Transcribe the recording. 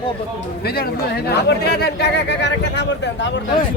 খাবার দিয়ে দেন কাকা, কাকা আরেকটা খাবার দেন, খাবার দেন।